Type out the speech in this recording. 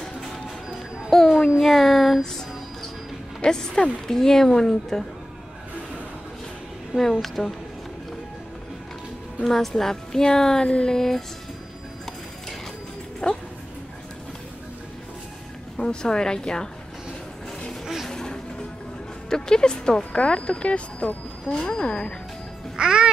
Uñas. Este está bien bonito. Me gustó. Más labiales. Oh. Vamos a ver allá. ¿Tú quieres tocar? ¿Tú quieres tocar?